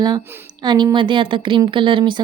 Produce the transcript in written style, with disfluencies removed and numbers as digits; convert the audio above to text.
आणि मध्ये आता क्रीम कलर मी.